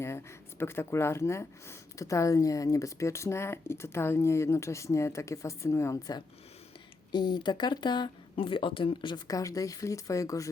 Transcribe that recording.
Spektakularne, totalnie niebezpieczne i totalnie jednocześnie takie fascynujące. I ta karta mówi o tym, że w każdej chwili Twojego życia